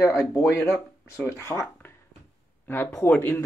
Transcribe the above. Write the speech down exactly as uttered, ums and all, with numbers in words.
I boil it up so it's hot, and I pour it in.